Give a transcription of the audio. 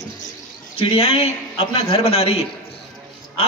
चिड़ियाएं अपना घर बना रही है।